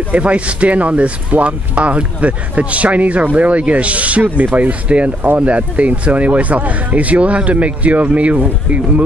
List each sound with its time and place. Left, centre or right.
0.1 s speech: right